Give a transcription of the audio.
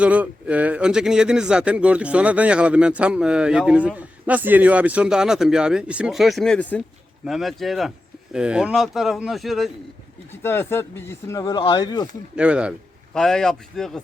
Onu öncekini yediniz zaten gördük, sonradan yakaladım ben tam yediğinizi. Nasıl yeniyor abi? Sonunda anlatın bir abi. İsim, soy isim neydi sizin? Mehmet Ceylan. Onun alt tarafından şöyle iki tane sert bir cisimle böyle ayırıyorsun. Evet abi. Kaya yapıştığı kısım.